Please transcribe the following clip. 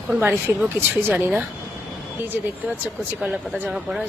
এখন বাড়ি ফিরবো কিছুই জানি না। এই যে দেখতে পাচ্ছ কচি কলা পাতা জামা পরা।